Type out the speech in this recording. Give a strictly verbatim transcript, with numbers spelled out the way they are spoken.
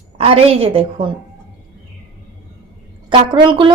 আর এই যে দেখুন, কাঁকরোলগুলো।